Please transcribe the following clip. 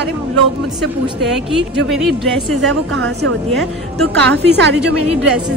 लोग मुझसे पूछते हैं कि जो मेरी ड्रेसेस है वो कहाँ से होती है, तो काफ़ी सारी जो मेरी ड्रेसेस।